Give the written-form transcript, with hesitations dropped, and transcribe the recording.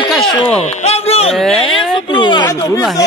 Cachorro. É, Bruno. Bruno.